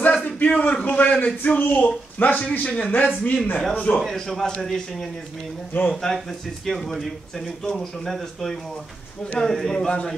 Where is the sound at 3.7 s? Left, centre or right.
Left.